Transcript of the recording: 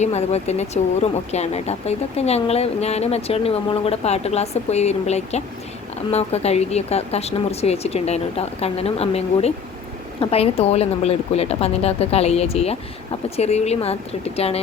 അതുപോലെ തന്നെ ചോറും ഒക്കെയാണ് കേട്ടോ. അപ്പോൾ ഇതൊക്കെ ഞാനും അച്ഛനും യുവമോളും കൂടെ പാട്ട് ക്ലാസ് പോയി വരുമ്പോഴേക്ക് അമ്മ ഒക്കെ കഴുകിയൊക്കെ കഷ്ണം മുറിച്ച് വെച്ചിട്ടുണ്ടായിരുന്നു കേട്ടോ, കണ്ണനും അമ്മയും കൂടി. അപ്പോൾ അതിന് തോലൊന്നും നമ്മൾ എടുക്കില്ല കേട്ടോ. അപ്പോൾ അതിന്റെ ഒക്കെ കളയുക ചെയ്യുക. അപ്പോൾ ചെറിയുള്ളി മാത്രം ഇട്ടിട്ടാണ്.